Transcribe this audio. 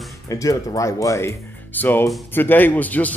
and did it the right way. So today was just